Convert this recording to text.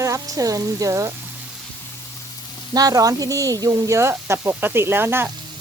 รับเชิญเยอะ หน้าร้อนที่นี่ยุงเยอะ แต่ปกติแล้วหน้า